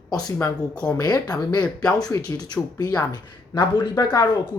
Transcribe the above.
အော်စီမန်ကိုခေါ်မယ်ဒါပေမဲ့ပြောင်းရွှေ့ကြေးတချို့ပေးရမယ်။နာပိုလီဘက်ကတော့အခု